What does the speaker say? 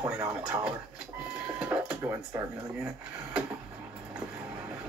29 at Tyler. Go ahead and start me another unit.